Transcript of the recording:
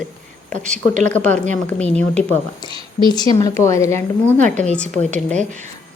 പക്ഷെ കുട്ടികളൊക്കെ പറഞ്ഞു നമുക്ക് മിനി ഊട്ടി പോവാം. ബീച്ച് നമ്മൾ പോയത് 2-3 വട്ടം ബീച്ചിൽ പോയിട്ടുണ്ട്.